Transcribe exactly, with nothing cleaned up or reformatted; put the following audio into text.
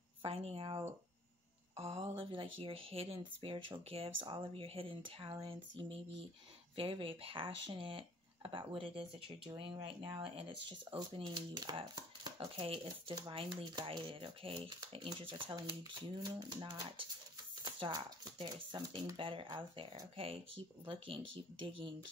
Finding out all of like your hidden spiritual gifts, all of your hidden talents. You may be very, very passionate about what it is that you're doing right now, and it's just opening you up. Okay, it's divinely guided. Okay, the angels are telling you, do not stop. There is something better out there. Okay, keep looking, keep digging.